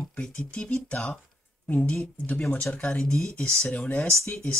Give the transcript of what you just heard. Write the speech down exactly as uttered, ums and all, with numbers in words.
Competitività, quindi dobbiamo cercare di essere onesti.